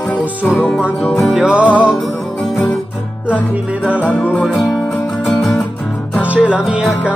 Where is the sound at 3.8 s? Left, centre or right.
Centre.